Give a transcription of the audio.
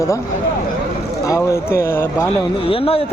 కదా, ఆవు అయితే బాగానే ఉంది. ఎన్నో.